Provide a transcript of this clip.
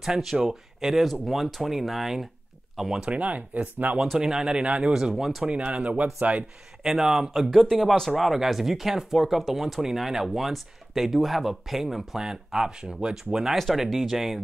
Potential, it is $129. 129. It's not $129.99. It was just $129 on their website. And a good thing about Serato, guys, if you can't fork up the $129 at once, they do have a payment plan option, which when I started DJing,